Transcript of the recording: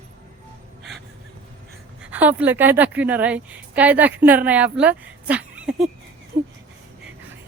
आपलं काय दाखविणार आहे, काय दाखवणार नाही आपलं.